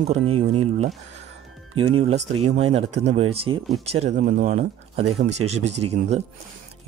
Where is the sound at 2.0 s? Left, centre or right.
Right.